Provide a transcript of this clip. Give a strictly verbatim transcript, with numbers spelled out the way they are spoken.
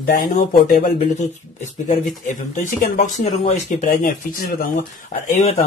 Dynamo portable Bluetooth speaker with F M. तो इसी की अनबॉक्सिंग करूंगा, इसकी प्राइस में फीचर्स बताऊंगा और ये बताऊंगा।